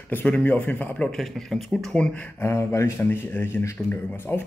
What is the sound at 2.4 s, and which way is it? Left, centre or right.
Speech, left.